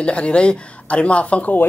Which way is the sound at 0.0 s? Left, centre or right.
Left.